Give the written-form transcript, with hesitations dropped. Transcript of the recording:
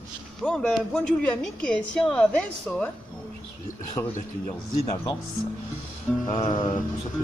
Bon, ben, bonjorn lu amics, siam a Vença, hein. Bon, je suis heureux d'accueillir Zina Vance pour cette